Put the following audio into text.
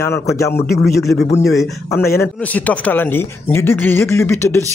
Ñaanal ko jàmm, diglu yëgle bi bu ñëwee am na yeneen si toftalandi ñu diglu yëgle bi te del.